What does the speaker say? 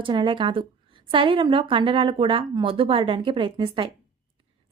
ఆలోచనలే కాదు, శరీరంలో కండరాలు కూడా మొద్దుబారడానికి ప్రయత్నిస్తాయి.